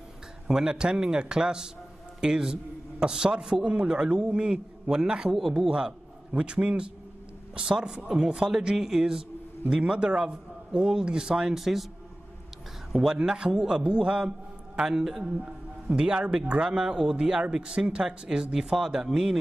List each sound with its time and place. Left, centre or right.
0.5 s a man's voice: centre
12.9 s speech: centre